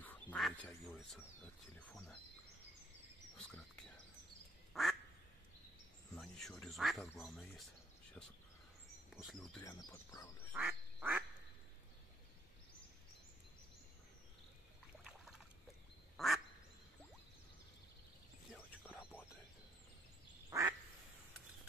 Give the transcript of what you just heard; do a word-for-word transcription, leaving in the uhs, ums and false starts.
Не дотягивается от телефона в скрадке. Но ничего, результат главное есть. Сейчас после утряны подправлюсь. Девочка работает.